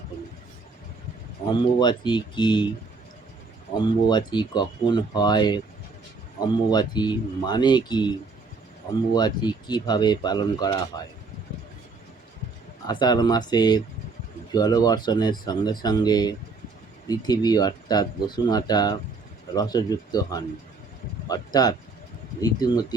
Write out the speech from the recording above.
অম্বুবাচী কী? অম্বুবাচী কখন হয়? অম্বুবাচী মানে কি? অম্বুবাচী কীভাবে পালন করা হয়? আষাঢ় মাসে জলবর্ষণের সঙ্গে সঙ্গে পৃথিবী অর্থাৎ বসুমাতা রসযুক্ত হন, অর্থাৎ ঋতুমতী।